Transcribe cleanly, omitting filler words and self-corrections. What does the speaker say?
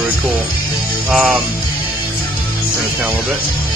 Really cool. Turn this down a little bit.